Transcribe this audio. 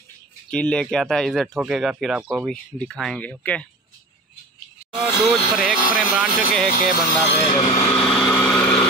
कील लेके आता है, इधर ठोकेगा, फिर आपको भी दिखाएंगे। ओके, तो दूध पर एक फ्रेम बांध चुके हैं के बंदा पे।